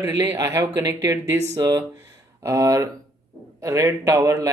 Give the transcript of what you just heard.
Relay, I have connected this red tower.